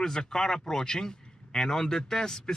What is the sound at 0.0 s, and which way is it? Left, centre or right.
A man's voice, centre.